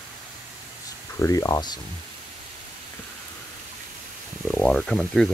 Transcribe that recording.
It's pretty awesome. A bit of water coming through the